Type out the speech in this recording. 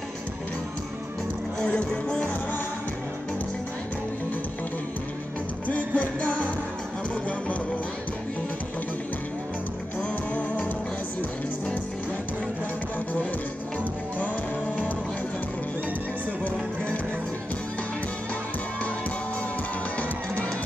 Oyo gwe mulaba tikwenda amugambabo. Oh, sebo wange.